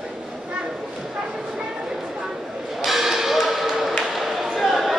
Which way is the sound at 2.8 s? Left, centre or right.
Centre.